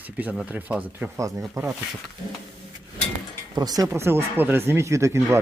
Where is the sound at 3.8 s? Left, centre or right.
Right.